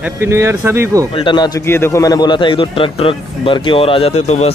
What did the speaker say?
Happy new year सभी को। पलटन आ चुकी है, देखो मैंने बोला था एक दो ट्रक भर के और आ जाते तो बस।